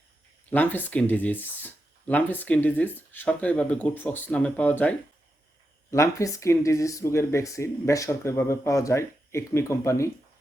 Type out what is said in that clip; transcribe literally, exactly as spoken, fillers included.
Lumpy skin disease. Lumpy skin disease সরকারিভাবে goatpox নামে পাওয়া যায়। Lumpy skin disease রোগের ভ্যাকসিন বেসরকারিভাবে পাওয়া যায় একমি কোম্পানি।